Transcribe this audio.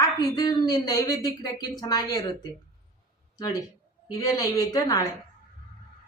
ಇದು ನೈವೇದ್ಯಕ್ಕೆ ಇಡೋಕ್ಕೇನು ಚೆನ್ನಾಗೇ ಇರುತ್ತೆ ನೋಡಿ. ಇದೇ ನೈವೇದ್ಯ ನಾಳೆ.